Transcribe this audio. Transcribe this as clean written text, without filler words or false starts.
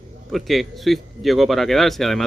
Porque Swift llegó para quedarse, además.